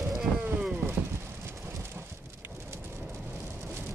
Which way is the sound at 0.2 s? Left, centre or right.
Centre.